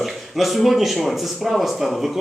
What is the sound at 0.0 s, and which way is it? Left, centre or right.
Speech, centre.